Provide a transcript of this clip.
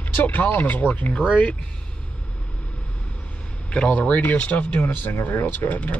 Tilt column is working great. Got all the radio stuff doing its thing over here. Let's go ahead and turn